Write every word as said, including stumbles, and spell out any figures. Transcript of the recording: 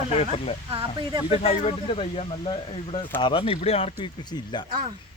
പേപ്പറില്. ആ, അപ്പൊ ഇത് ഇത് ഹൈബെഡിന്റെ തയ്യാ. നല്ല ഇവിടെ സാധാരണ ഇവിടെ ആർക്കും ഈ കൃഷി ഇല്ല. ആ.